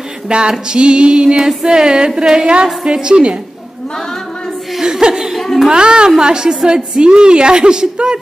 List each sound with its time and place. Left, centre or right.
0.3 s a woman's voice: right
5.0 s speech: centre
5.4 s a child's voice: centre
5.7 s a woman's voice: right